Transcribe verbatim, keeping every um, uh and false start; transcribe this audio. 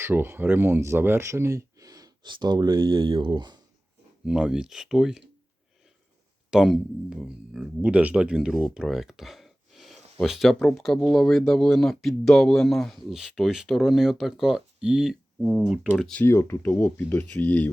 Що, ремонт завершений. Ставлю я його на відстой. Там буде ждати він другого проекту. Ось ця пробка була видавлена, піддавлена, з тої сторони отака, і у торці отутово під оцією.